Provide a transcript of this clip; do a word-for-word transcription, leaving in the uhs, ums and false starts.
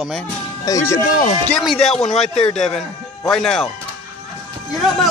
Man. Hey, get, Where's your ball? Give me that one right there, Devin. Right now. You're not my.